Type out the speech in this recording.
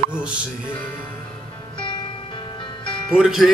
Yo sé, porque.